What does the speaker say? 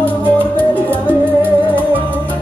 Volverte a ver.